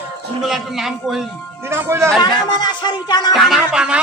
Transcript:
শুনবেলা একটা নাম কহিল। কি নাম কইলা? টানা বানা শাড়ি, টানা। টানা বানা।